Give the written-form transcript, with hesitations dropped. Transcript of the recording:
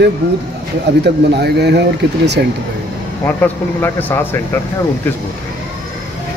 Booth अभी तक बनाए गए हैं और कितने सेंटर हैं? हमारे पास कुल मिला के 7 सेंटर हैं और 29 बूथ हैं।